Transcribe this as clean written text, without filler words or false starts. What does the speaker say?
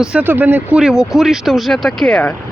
Це тобі не куріво, куріш то вже таке.